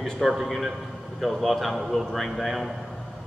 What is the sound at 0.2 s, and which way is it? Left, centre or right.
A man's voice, centre.